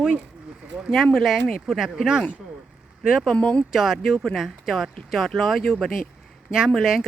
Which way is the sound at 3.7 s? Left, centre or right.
Centre.